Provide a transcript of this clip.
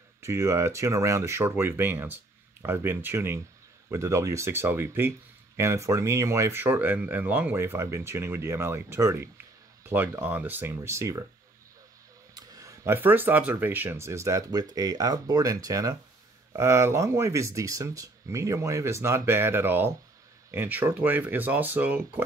To tune around the shortwave bands, I've been tuning with the W6LVP, and for the medium wave, short and long wave, I've been tuning with the ML830 plugged on the same receiver. My first observations is that with a outboard antenna, long wave is decent, medium wave is not bad at all, and shortwave is also quite